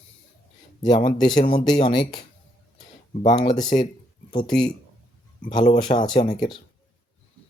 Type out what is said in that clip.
যে আমার দেশের মধ্যেই অনেক বাংলাদেশের প্রতি ভালোবাসা আছে অনেকের।